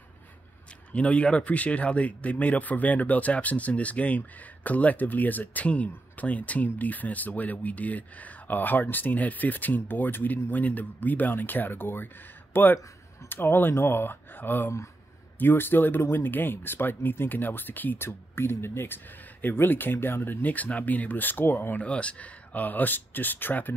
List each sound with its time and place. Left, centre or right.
0.9 s speech: left
21.7 s speech: centre